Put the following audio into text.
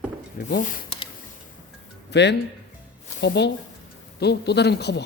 그리고 팬 커버, 또 다른 커버.